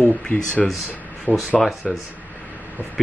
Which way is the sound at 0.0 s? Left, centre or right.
Left.